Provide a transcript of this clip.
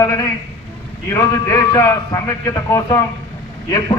ఈరోజు దేశ సమైక్యత కోసం ఎప్పుడు.